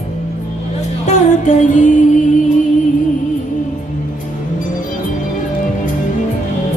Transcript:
Tagayi.